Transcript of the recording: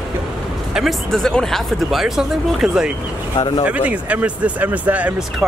Emirates, does it own half of Dubai or something, bro? Because like, I don't know. Everything is Emirates this, Emirates that, Emirates car.